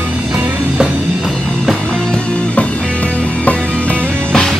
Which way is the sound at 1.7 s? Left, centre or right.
Centre.